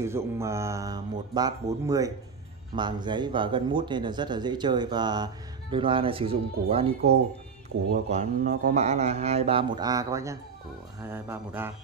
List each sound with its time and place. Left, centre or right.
0.0 s speech: centre
8.1 s speech: right; by 11.7 s centre